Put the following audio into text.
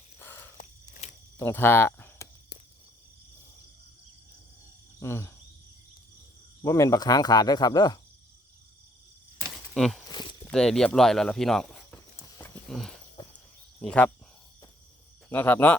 ต้องทา บ่แม่นบักหางขาดเด้อครับเด้อ ได้เรียบร้อยแล้วล่ะพี่น้อง นี่ครับ เนาะครับเนาะ